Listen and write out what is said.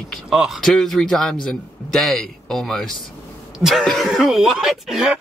Oh. 2 or 3 times a day, almost. What?